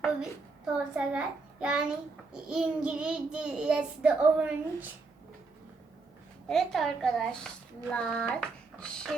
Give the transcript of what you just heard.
Bu bir portakal. Yani İngilizcesi de orange. Evet arkadaşlar.